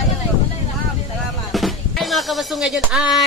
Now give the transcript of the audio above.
Ay, mga kabasong, ngayon ay